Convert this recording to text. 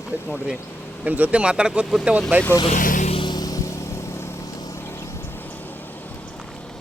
ಐತೆ ನೋಡ್ರಿ. ನಿಮ್ಮ ಜೊತೆ ಮಾತಾಡ್ಕೋತ ಕೂತೆ ಒಂದು ಬೈಕ್ ಹೋಗ್ಬಿಡ್ತು.